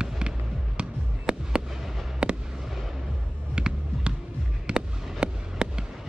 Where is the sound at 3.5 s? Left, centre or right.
Right.